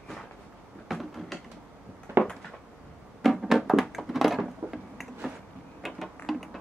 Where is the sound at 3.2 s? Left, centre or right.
Centre.